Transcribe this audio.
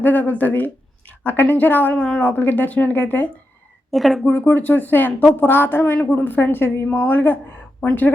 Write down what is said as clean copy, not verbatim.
తగులుతుంది. అక్కడి నుంచి రావాలి మనం లోపలికి దర్శనానికి అయితే. ఇక్కడ గుడి కూడా చూస్తే ఎంతో పురాతనమైన గుడి ఫ్రెండ్స్ ఇది. మామూలుగా మనుషులు.